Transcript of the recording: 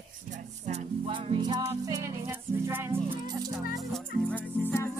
Stress and worry are filling us with dread. A stomach.